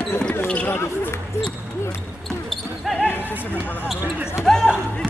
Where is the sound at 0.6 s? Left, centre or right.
Left.